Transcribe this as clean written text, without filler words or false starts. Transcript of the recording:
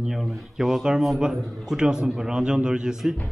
རྒྱལ་བ་ཀརྨ་པ་སྐུ་ཕྲེང་གསུམ་པ་རང་བྱུང་རྡོ་རྗེ་སི།